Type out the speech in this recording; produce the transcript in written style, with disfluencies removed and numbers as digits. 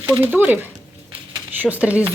Помідорів, що стерилізують.